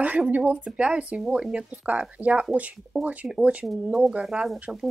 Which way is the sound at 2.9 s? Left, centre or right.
Centre.